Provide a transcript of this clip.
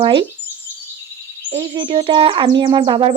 এই ভিডিওটা আমি আমার বাবার।